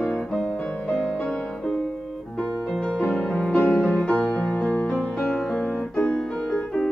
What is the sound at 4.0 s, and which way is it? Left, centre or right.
Music, left.